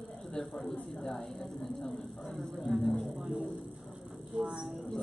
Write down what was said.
So therefore he could die as an atonement for our sins. Why?